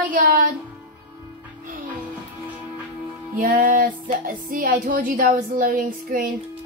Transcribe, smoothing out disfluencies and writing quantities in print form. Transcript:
My god. Yes, see, I told you that was the loading screen.